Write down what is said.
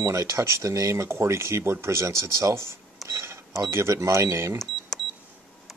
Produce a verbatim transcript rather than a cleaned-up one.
When I touch the name, a QWERTY keyboard presents itself. I'll give it my name.